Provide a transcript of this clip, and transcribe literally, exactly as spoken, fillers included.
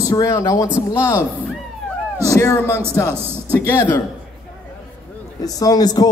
Around, I want some love. Share amongst us together. This song is called.